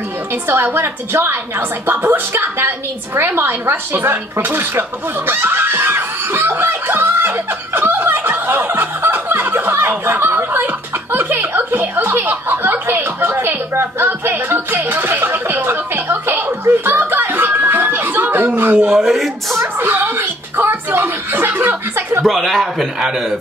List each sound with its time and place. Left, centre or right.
0.3 s speech: right
3.2 s a sound: right
18.8 s speech: centre
19.6 s speech: right
22.2 s speech: centre
22.9 s a man's voice: centre